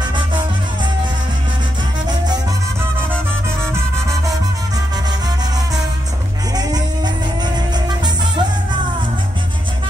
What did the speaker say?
Y suena.